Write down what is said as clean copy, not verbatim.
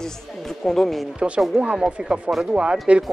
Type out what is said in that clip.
do condomínio. Então, se algum ramal fica fora do ar, ele